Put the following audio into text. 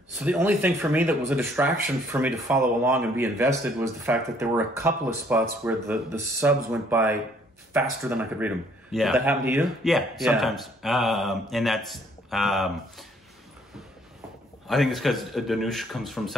So the only thing for me that was a distraction for me to follow along and be invested was the fact that there were a couple of spots where the subs went by faster than I could read them. Yeah. Did that happen to you? Yeah, sometimes. And that's, I think it's because Dhanush comes from